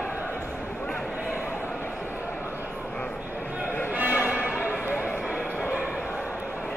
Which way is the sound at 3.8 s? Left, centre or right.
Right.